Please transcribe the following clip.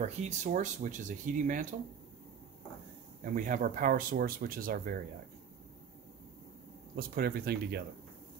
Our heat source, which is a heating mantle, and we have our power source, which is our Variac. Let's put everything together.